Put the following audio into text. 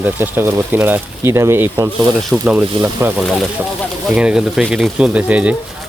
চেষ্টা করবো তিনারা কী দামে এই পঞ্চগড়ের শুকনো মরিচগুলো ক্রয় করলেন। দর্শক, এখানে কিন্তু প্যাকেটিং চলতেছে, এই যে।